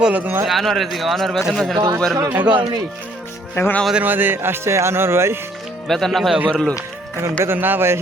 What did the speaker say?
বলো তোমার। আনোয়ারের দিকে, আনোয়ার বেতন পাচ্ছে না তো উবার লোক। এখন এখন আমাদের মাঝে আসছে আনোয়ার ভাই। বেতন না পায় উবার লোক। এখন বেতন না পায়।